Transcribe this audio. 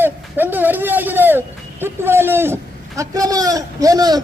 ಒಂದು ವರದಿಯಾಗಿದೆ. ಕಿಟ್ಗಳಲ್ಲಿ ಅಕ್ರಮ ಏನು.